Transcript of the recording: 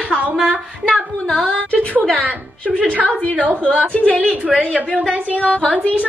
毫吗？那不能，这触感是不是超级柔和？清洁力主人也不用担心哦。黄金生。